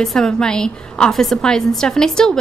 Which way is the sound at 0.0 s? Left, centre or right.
Centre.